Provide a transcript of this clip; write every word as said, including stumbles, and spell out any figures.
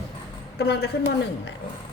กำลังจะขึ้นมหนึ่งแล้ว